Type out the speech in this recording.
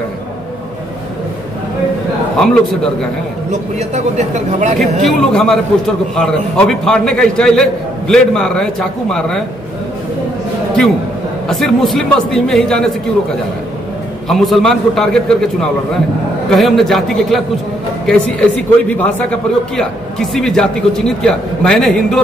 हैं? हम लोग से डर गए हैं। लोकप्रियता को देखकर घबरा गए हैं। क्यों लोग हमारे पोस्टर को फाड़ रहे हैं? अभी फाड़ने का स्टाइल है, ब्लेड मार रहे हैं, चाकू मार रहे हैं, क्यों? सिर्फ मुस्लिम बस्ती में ही जाने से क्यों रोका जा रहा है? हम मुसलमान को टारगेट करके चुनाव लड़ रहे हैं। कहीं हमने जाति के खिलाफ कुछ कैसी ऐसी कोई भी भाषा का प्रयोग किया, किसी भी जाति को चिन्हित किया? मैंने हिंदू।